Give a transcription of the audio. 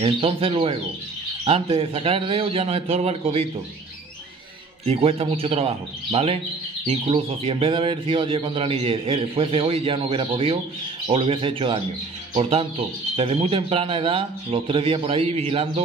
Entonces luego, antes de sacar el dedo ya nos estorba el codito y cuesta mucho trabajo, ¿vale? Incluso si en vez de haber sido ayer cuando la anillé, fuese hoy, ya no hubiera podido o le hubiese hecho daño. Por tanto, desde muy temprana edad, los 3 días por ahí vigilando.